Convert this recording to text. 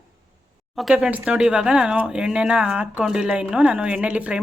Okay friends, ನೋಡಿ ಇವಾಗ ನಾನು ಎಣ್ಣೆನ ಹಾಕ್ಕೊಂಡಿಲ್ಲ ಇನ್ನು. ನಾನು ಎಣ್ಣೆಲಿ ಫ್ರೈ.